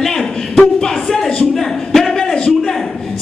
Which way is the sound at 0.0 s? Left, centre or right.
Centre.